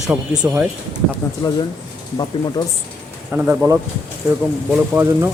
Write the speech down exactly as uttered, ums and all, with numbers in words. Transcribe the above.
সব কিছু হয়। আপনার চলে আসবেন বাপ্পি motors, another block. এরকম ব্লক পাওয়ার জন্য।